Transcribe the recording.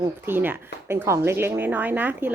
ทีเนี่ยเป็นของเล็กๆน้อยๆนะที่